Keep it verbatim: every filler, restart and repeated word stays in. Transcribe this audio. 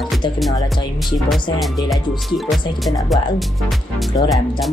Kita kena lah cari mesin proses kan, dia laju sikit proses kita nak buat tu. Keluaran pertama.